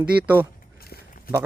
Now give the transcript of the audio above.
Dito. Baka